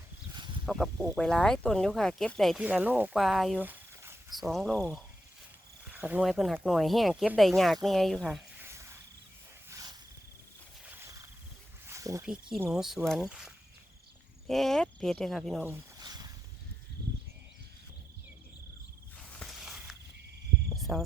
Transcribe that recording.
เฮาก็ปลูกไว้หลายต้นอยู่ค่ะ เก็บได้ทีละโลกว่าอยู่ 2 โล หักหน่วยเพิ่นหักหน่วยแฮง เก็บได้ยากแน่อยู่ค่ะ เป็นพริกขี้หนูสวน เผ็ดเผ็ดเลยค่ะพี่น้อง สาว